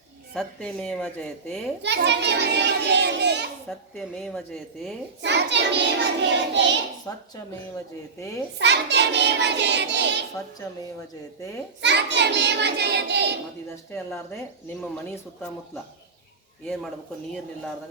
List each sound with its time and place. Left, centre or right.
0.3 s speech: centre
1.8 s a child's voice: right
3.7 s speech: centre
5.2 s a child's voice: right
8.5 s a child's voice: right
11.8 s a child's voice: right
14.8 s speech: centre